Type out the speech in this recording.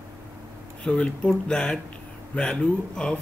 So we'll put that value of